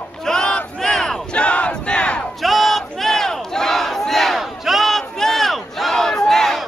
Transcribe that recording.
Jobs now! Jobs now! Jobs now! Jobs now! Jobs now! Jobs now!